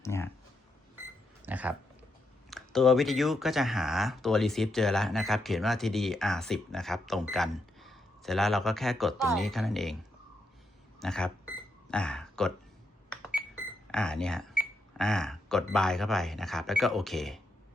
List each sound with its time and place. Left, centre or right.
0.0 s speech: centre
1.4 s a sound: centre
2.5 s speech: centre
11.0 s speech: centre
13.9 s speech: centre